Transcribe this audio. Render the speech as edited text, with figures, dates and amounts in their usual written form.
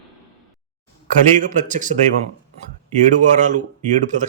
కలియుగ ప్రత్యక్ష దైవం 7 వారాలు 7.